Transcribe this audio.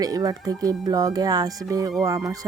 এবার থেকে ব্লগে আসবে ও আমার।